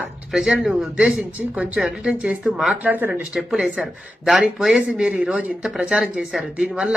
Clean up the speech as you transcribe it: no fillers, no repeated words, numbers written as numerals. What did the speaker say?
ప్రజల్ని ఉద్దేశించి కొంచెం ఎంటర్టైన్ చేస్తూ మాట్లాడుతూ 2 స్టెప్పులు వేశారు. దానికి పోయేసి మీరు ఈ రోజు ఇంత ప్రచారం చేశారు. దీనివల్ల.